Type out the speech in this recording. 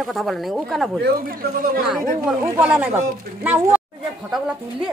কথা বলে নাই, ও কেন বলবে না? ও বলে নাই বাবু, না ও যে ফটোগুলো তুললি।